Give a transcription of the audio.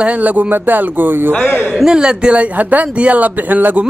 Lahayn laguma daalgooyo. Nin la dilay haddaan diya la bixin laguma.